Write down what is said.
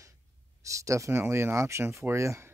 It's definitely an option for you.